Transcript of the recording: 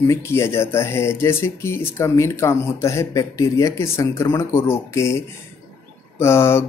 में किया जाता है। जैसे कि इसका मेन काम होता है बैक्टीरिया के संक्रमण को रोक के।